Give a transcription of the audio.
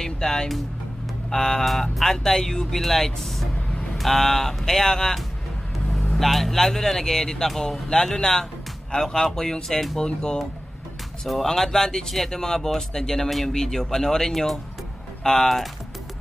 Time, anti-UV lights. Kaya nga, lalo na nag-edit ako, lalo na hawak-hawak ko yung cellphone ko. So, ang advantage nito mga boss, nandiyan naman yung video, panoorin nyo.